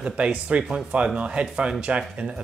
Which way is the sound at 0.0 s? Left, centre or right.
Right.